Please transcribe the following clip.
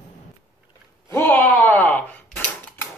Hua!